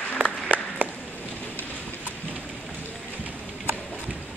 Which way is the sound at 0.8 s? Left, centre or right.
Right.